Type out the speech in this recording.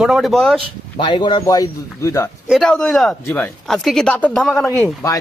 মোটামুটি বয়স? ভাই গোড়ার বয়স দুই দাঁত। এটাও দুই দাঁত? জি ভাই। আজকে কি দাঁতের ধামাকা নাকি? ভাই।